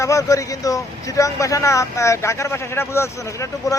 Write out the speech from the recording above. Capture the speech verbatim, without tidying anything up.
ব্যবহার করি, কিন্তু চিটাগং ভাষা না আহ, ঢাকার ভাষা সেটা বোঝা যাচ্ছে না, সেটা একটু বলে।